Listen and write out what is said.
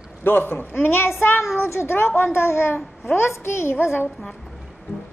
Dostuňyz. У меня самый лучший друг, он тоже русский, его зовут Марк.